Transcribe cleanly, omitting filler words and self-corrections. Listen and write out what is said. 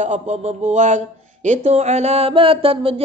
Apa membuang itu alamatan.